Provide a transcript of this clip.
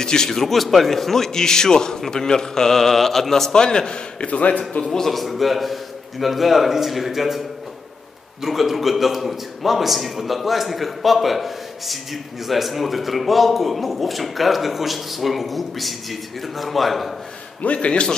Детишки в другой спальне. Ну и еще, например, одна спальня. Это, знаете, тот возраст, когда иногда родители хотят друг от друга отдохнуть. Мама сидит в Одноклассниках, папа сидит, не знаю, смотрит рыбалку. Ну, в общем, каждый хочет в своем углу посидеть. Это нормально. Ну и, конечно же,